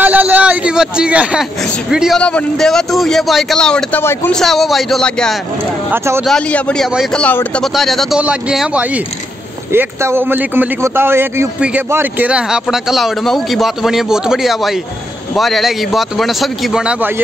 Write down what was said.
ले ले आई की बच्ची का वीडियो ना बन देवा तू। ये भाई कलावड़ता भाई कौन सा है वो भाई जो लग गया है? अच्छा वो जाली है, बढ़िया भाई। कलावड़ता बता रहा था दो लग गए हैं भाई। एक तो वो मलिक मलिक बताओ, एक यूपी के बाहर के रहा है अपना कलावड़ में, की बात बनी है बहुत बढ़िया भाई। बाहर की बात बने सबकी बना भाई।